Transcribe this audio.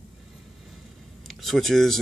Switches.